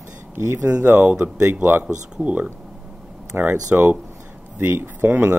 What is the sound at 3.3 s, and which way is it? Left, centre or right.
Speech, right.